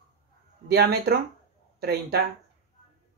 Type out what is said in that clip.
Diámetro 30.